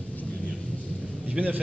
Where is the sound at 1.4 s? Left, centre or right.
Right.